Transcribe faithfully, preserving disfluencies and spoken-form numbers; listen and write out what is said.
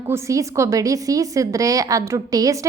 ಸೀಸ್ಕೋಬೇಡಿ, ಸೀಸಿದ್ರೆ ಅದ್ರ ಟೇಸ್ಟ್.